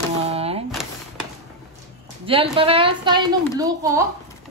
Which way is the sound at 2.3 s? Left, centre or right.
Centre.